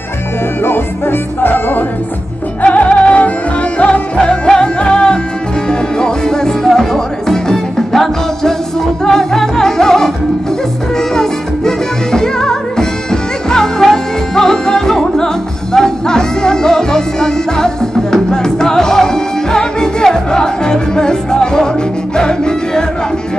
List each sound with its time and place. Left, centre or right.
0.7 s music: left
2.6 s music: left; by 10.1 s centre
11.1 s music: centre